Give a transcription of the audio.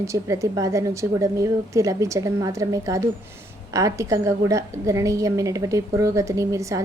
నుంచి, ప్రతి బాధ నుంచి కూడా మీ విముక్తి లభించడం మాత్రమే కాదు, ఆర్థికంగా కూడా గణనీయమైనటువంటి పురోగతిని మీరు.